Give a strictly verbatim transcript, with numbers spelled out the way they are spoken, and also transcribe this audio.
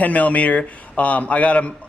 ten millimeter. Um, I got them.